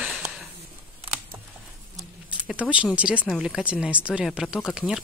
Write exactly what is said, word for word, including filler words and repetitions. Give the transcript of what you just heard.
Это очень интересная, увлекательная история про то, как нерпа.